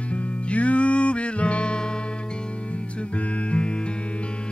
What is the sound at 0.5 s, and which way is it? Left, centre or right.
Music, left.